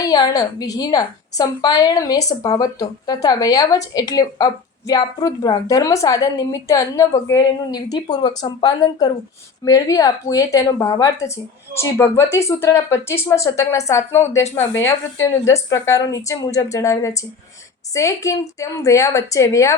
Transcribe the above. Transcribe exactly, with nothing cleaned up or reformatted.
યાણ વિહિના સંપાયણમેસ ભાવત્તો. તથા વૈયાવચ્ચ એટલે વ્યાપૃત ભાવ. ધર્મ સાધન નિમિત્તે અન્ન વગેરેનું વિધિપૂર્વક સંપાદન કરવું, મેળવી આપવું એ તેનો ભાવાર્થ છે. શ્રી ભગવતી સૂત્રના પચીસમા શતકના સાતમા ઉદ્દેશમાં વૈયાવૃત્તિઓના દસ પ્રકારો નીચે મુજબ જણાવેલા છે. સે કિમ ત્યં વૈયાવચ્ચે.